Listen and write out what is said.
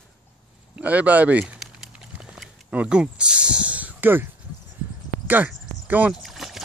Hey, baby. Oh, go. Go. Go. Go on.